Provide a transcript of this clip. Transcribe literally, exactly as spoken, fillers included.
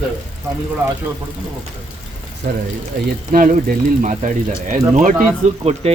ಸ್ವಾಮೀಜಿಗಳ ಆಶೀರ್ವಾದ ಪಡ್ಕೊಂಡು ಹೋಗ್ತೇವೆ. ಸರ್, ಯತ್ನಾಳು ಡೆಲ್ಲಿಲಿ ಮಾತಾಡಿದ್ದಾರೆ, ನೋಟಿಸ್ ಕೊಟ್ಟೆ.